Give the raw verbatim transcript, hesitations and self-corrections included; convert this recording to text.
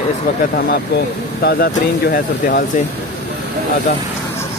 इस वक्त हम आपको ताज़ा तरीन जो है सूरत हाल से आगाह।